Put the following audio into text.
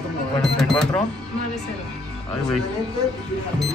44. 90. Ay, güey.